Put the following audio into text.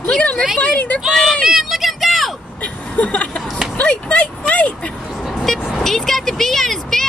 Look at them, they're fighting, they're fighting! Oh man, look at him go! Fight, fight, fight! He's got the bee on his back.